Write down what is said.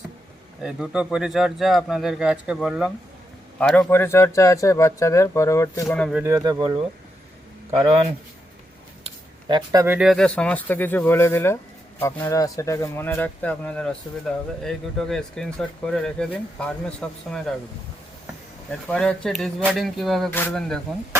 এই দুটো পরিচর্যা আপনাদেরকে আজকে বললাম। আরও পরিচর্যা আছে বাচ্চাদের, পরবর্তী কোনো ভিডিওতে বলবো, কারণ একটা ভিডিওতে সমস্ত কিছু বলে দিলে আপনারা সেটাকে মনে রাখতে আপনাদের অসুবিধা হবে। এই দুটোকে স্ক্রিনশট করে রেখে দিন, ফার্মে সবসময় রাখবেন। এরপরে হচ্ছে ডিসবাডিং কীভাবে করবেন দেখুন।